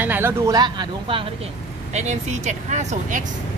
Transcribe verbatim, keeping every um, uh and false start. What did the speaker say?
ไหนๆเราดูแล้วอ่ะดูกว้างๆครับพี่เก่งเป็น เอ็น ซี เจ็ดห้าศูนย์ เอ็กซ์.